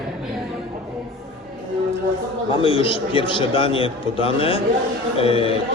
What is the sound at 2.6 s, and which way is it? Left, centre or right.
A man's voice, left.